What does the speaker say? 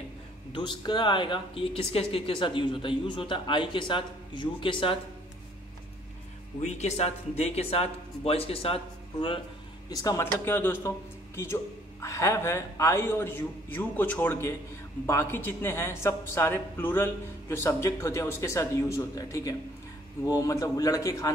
दूसरा आएगा कि ये किसके किसके साथ यूज होता है। यूज होता है आई के साथ, यू के साथ, वी के साथ, दे के साथ, बॉयज़ के साथ, प्लूरल। इसका मतलब क्या है दोस्तों कि जो हैव है आई और यू को छोड़ के बाकी जितने हैं सब सारे प्लूरल जो सब्जेक्ट होते हैं उसके साथ यूज होता है, ठीक है। वो मतलब लड़के खाना।